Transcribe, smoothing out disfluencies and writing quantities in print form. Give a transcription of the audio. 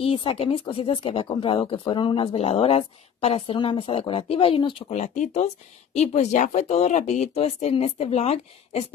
Y saqué mis cositas que había comprado, que fueron unas veladoras para hacer una mesa decorativa y unos chocolatitos. Y pues ya fue todo rapidito en este vlog.